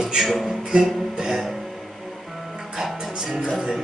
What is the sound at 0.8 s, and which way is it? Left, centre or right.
Music, centre.